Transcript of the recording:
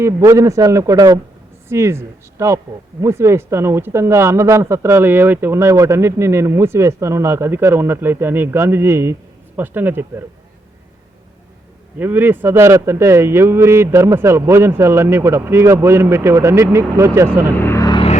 భోజనశాలను కూడా seize, stop, మూసివేస్తాను. ఉచితంగా అన్నదాన సత్రాలు ఏవైతే ఉన్నాయో వాటన్నిటిని నేను మూసివేస్తాను నాకు అధికారం ఉన్నట్లయితే అని గాంధీజీ స్పష్టంగా చెప్పారు. ఎవ్రీ సదారత్ అంటే ఎవ్రీ ధర్మశాల, భోజనశాలన్నీ కూడా ఫ్రీగా భోజనం పెట్టే వాటన్నిటినీ క్లోజ్ చేస్తానని.